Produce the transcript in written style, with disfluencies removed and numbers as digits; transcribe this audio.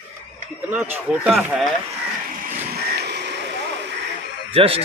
इतना छोटा है, जस्ट।